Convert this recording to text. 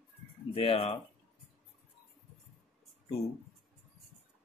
There are two.